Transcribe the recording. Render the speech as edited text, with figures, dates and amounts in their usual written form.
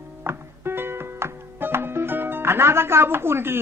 A naata Kaabu Kunti.